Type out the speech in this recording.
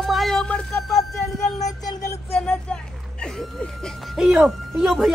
My हमर कतऽ चलि गेल नहि चलि गेल से नहि जाय। यो यो भैया।